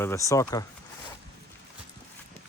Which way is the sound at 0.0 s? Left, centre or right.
Centre.